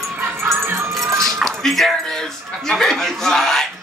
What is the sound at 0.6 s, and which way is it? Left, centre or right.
Music, right.